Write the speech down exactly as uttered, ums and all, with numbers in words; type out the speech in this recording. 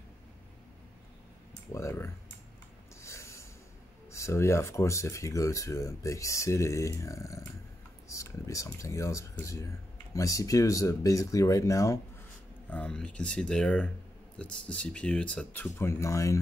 Whatever. So yeah, of course, if you go to a big city, uh, it's gonna be something else, because you're my C P U is, uh, basically right now, um, you can see there, that's the C P U, it's at two point nine.